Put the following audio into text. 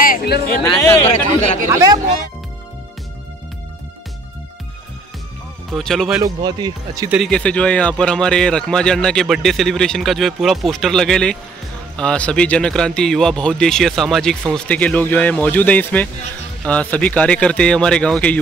तो चलो भाई लोग, बहुत ही अच्छी तरीके से जो है यहाँ पर हमारे रखमाजी अन्ना के बर्थडे सेलिब्रेशन का जो है पूरा पोस्टर लगे ले। सभी जनक्रांति युवा बहुउद्देशीय सामाजिक संस्था के लोग जो है मौजूद हैं इसमें। सभी कार्यकर्ते हमारे गांव के।